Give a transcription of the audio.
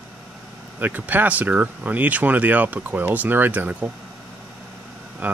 A capacitor on each one of the output coils, and they're identical.